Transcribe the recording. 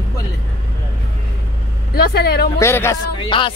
Lo aceleró mucho. Vergas.